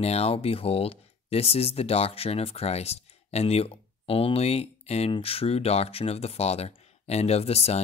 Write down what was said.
Now, behold, this is the doctrine of Christ, and the only and true doctrine of the Father, and of the Son.